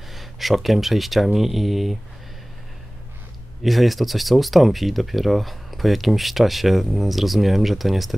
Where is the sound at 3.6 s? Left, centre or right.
Centre.